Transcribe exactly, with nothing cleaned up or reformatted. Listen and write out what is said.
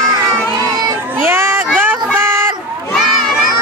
Ya Ghaffar.